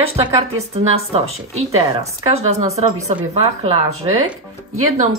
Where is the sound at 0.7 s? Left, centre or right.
Centre.